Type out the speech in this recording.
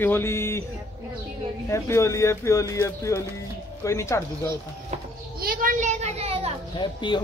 Holi, happy Holi, happy Holi, happy Holi. کوئی نہیں، جھڑ جو گا اوہ تاں۔ ये कौन लेकर जाएगा? हैप्पी।